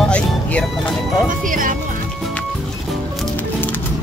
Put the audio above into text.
Ay, hirap naman ito. Masira mo ah.